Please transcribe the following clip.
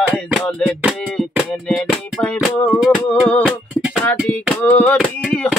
zole de kene nibaibó. Cádi gorí